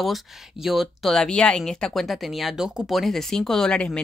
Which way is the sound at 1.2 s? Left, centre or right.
Centre.